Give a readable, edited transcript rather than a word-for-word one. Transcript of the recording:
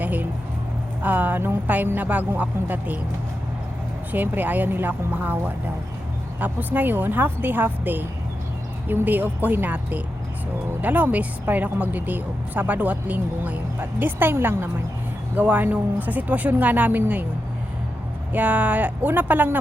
Dahil nung time na bagong akong dating, syempre ayaw nila akong mahawa daw. Tapos ngayon, half day, half day. Yung day off ko hinati. So, dalawang beses pa rin ako magde-day off. Sabado at Linggo ngayon. But this time lang naman. Gawa nung sa sitwasyon nga namin ngayon. Kaya, una pa lang.